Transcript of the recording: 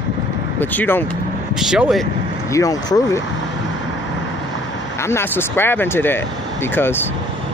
But you don't show it. You don't prove it. I'm not subscribing to that because